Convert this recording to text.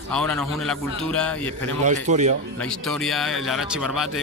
Ahora nos une la cultura y esperemos la historia, el Larache Barbate.